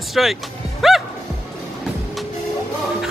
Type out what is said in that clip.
Strike.